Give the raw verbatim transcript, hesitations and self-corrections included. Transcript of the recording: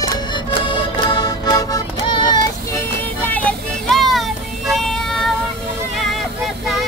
Ёшки, да я зеленые, а у меня глаза.